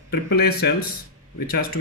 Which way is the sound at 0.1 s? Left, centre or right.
Left.